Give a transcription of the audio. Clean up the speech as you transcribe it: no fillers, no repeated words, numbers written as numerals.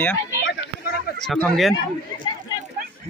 Chakamgen.